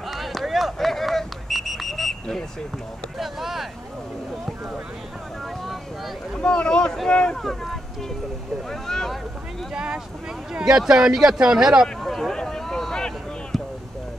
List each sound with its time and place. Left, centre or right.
0.1 s a sound: centre
3.2 s speech: centre
6.4 s speech: centre
7.4 s speech: centre
10.5 s speech: centre
12.0 s speech: centre
13.5 s a sound: centre